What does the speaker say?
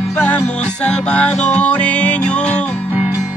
Vamos, salvadoreño.